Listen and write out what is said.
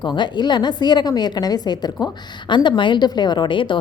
இல்லைன்னா சீரகம் ஏற்கனவே சேர்த்துருக்கோம், அந்த மைல்டு ஃப்ளேவரோடையே தோசை.